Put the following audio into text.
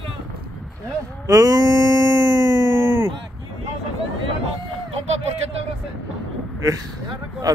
Compa, ¿por qué te abracé?